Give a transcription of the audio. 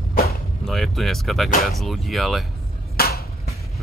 No je tu dneska tak viac ľudí, ale